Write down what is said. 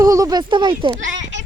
Голуби, вставайте.